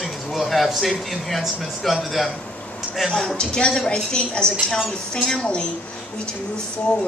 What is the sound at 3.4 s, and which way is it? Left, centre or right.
A woman's voice, centre.